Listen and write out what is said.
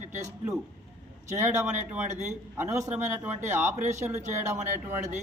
టెస్టులు చేయడం అనేటువంటిది, అనవసరమైనటువంటి ఆపరేషన్లు చేయడం అనేటువంటిది.